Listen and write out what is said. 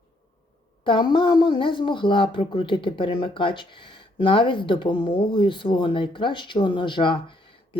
Та мама не змогла прокрутити перемикач навіть з допомогою свого найкращого ножа.